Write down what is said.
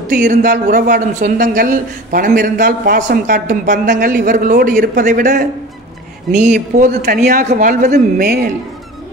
இருந்தால் உறவாடும் சொந்தங்கள், பணம் இருந்தால் பாசம் காட்டும் பந்தங்கள், இவர்களோடு இருப்பதை விட நீ இப்போது தனியாக வாழ்வது மேல்.